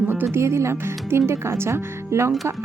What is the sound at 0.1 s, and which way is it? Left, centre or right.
Speech, right.